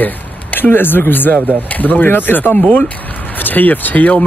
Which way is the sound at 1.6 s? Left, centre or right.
Left.